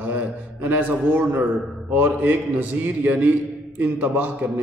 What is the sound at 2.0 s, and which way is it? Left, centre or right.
A man's voice, right.